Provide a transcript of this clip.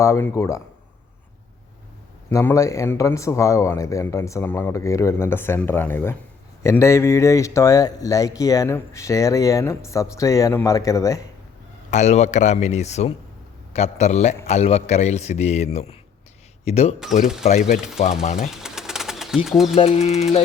പ്രാവിൻകൂട. നമ്മളെ എൻട്രൻസ് ഭാഗമാണിത്. എൻട്രൻസ് നമ്മളങ്ങോട്ട് കയറി വരുന്നതിന്റെ സെൻറ്ററാണിത്. എന്റെ ഈ വീഡിയോ ഇഷ്ടമായ ലൈക്ക് ചെയ്യാനും ഷെയർ ചെയ്യാനും സബ്സ്ക്രൈബ് ചെയ്യാനും മറക്കരുതേ. അൽവക്ര മിനിസും ഖത്തറിലെ അൽവക്രയിൽ സ്ഥിതി ചെയ്യുന്നു. ഇത് ഒരു പ്രൈവറ്റ് ഫാമാണ്. ഈ കൂടുതലെല്ലാം.